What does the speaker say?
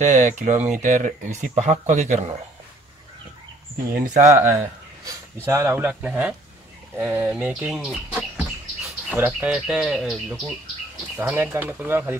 Kilometre 25ක් වගේ කරනවා. ඉතින් ඒ නිසා විශාල අවුලක් නැහැ. මේකෙන් ගොඩක් අයට ලොකු සහනයක් ගන්න පුළුවන්.